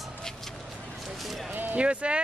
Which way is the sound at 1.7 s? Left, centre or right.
Right.